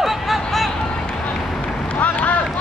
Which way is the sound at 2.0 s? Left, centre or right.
Left.